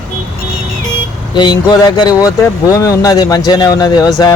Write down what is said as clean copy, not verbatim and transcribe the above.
ఇక ఇంకో దగ్గరికి పోతే భూమి ఉన్నది, మంచిగానే ఉన్నది, వ్యవసాయం.